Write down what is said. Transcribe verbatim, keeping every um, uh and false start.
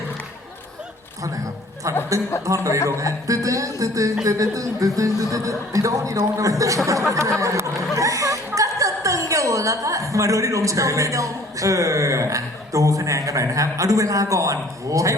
ท่อนไหนครับ ท่อนตึ้งท่อนโดยดงฮะ ตึ้งตึ้งตึ้งตึ้งตึ้งตึ้งตึ้งตึ้งตึ้งตึ้งตึ้งดีโดดีโดดีโด ก็จะตึงอยู่แล้วก็ มาดูที่ดงเฉยเลย ดง เอออ่ะดูคะแนนกันหน่อยนะครับ เอาดูเวลาก่อนใช้